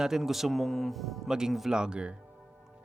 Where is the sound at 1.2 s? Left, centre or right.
Centre.